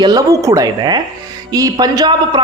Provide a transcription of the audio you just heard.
ಎಲ್ಲವೂ ಕೂಡ ಇದೆ. ಈ ಪಂಜಾಬ್.